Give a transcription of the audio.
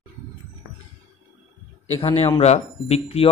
এখানে আমরা বিক্রিয়ক।